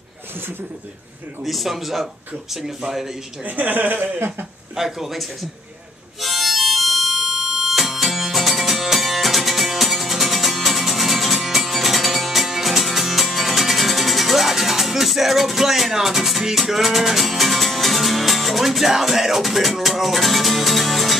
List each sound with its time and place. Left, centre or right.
1.4 s a man's voice: centre
3.4 s a man's voice: right
4.7 s speech: centre
6.2 s harmonica: centre
7.2 s music: centre